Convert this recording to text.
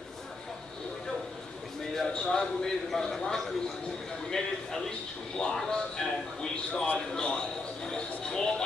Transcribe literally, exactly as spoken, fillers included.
What we do? We made it outside, we made it about a block. We made it at least two blocks, and we started running. All